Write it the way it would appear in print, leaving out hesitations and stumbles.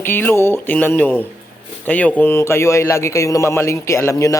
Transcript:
Kilo, oh. Tingnan nyo. Kayo, kung kayo ay lagi kayong namamalengke, alam nyo na.